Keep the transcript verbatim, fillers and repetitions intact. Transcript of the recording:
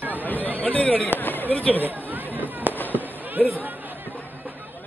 வண்டியை அடிங்க. விரிச்சு விடுங்க. விரிச்சு.